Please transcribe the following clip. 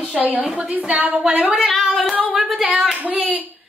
Show you. Let me put these down. Let me put it down. Put it down.